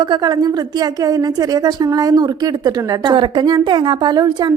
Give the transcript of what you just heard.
ഒക്കെ കളഞ്ഞ് വൃത്തിയാക്കി അതിനെ ചെറിയ കഷ്ണങ്ങളായി നുറുക്കി എടുത്തിട്ടുണ്ട് കേട്ടോ. ചൊരക്ക ഞാൻ തേങ്ങാപ്പാൽ ഒഴിച്ചാണ്.